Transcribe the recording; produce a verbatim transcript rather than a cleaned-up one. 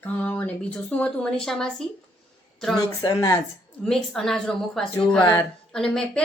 ઘઉં અને બીજું શું હતું મનીષા માસી? ત્રણ મિક્સ અનાજ. મિક્સ અનાજનો મુખવાસ મેં જુવાર. ખાધો. અને મેં.